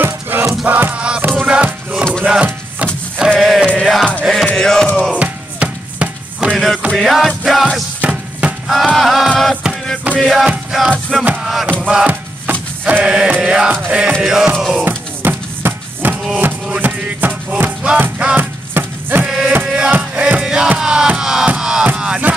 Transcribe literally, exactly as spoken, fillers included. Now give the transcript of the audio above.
Hey ya, hey yo. Queen Queen dash. Ah, Queen Queen dash na manuma. Hey ya, hey yo. Hey ya, hey ya.